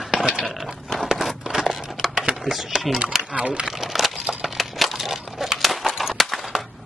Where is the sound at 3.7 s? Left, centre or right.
Centre.